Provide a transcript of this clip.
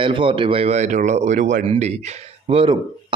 KL 45 ആയിട്ടുള്ള ഒരു വണ്ടി വെറും